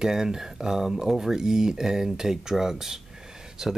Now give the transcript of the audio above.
Again, overeat and take drugs. So.